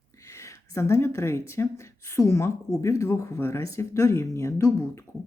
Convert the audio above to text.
Завдання третє. Сума кубів двох виразів дорівнює добутку.